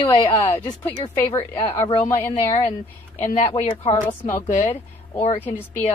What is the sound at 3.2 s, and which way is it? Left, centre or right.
Speech, left.